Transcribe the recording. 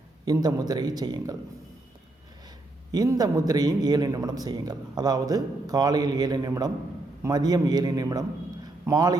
இந்த முத்திரையை செய்யுங்கள். இந்த முத்திரையும் 7 நிமிடம் செய்யுங்கள். அதாவது காலையில் 7 நிமிடம், மதியம் 7 நிமிடம், மாலை.